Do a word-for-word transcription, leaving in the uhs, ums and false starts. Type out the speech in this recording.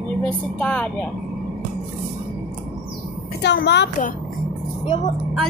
Universitária. Aqui tá o mapa. Eu vou.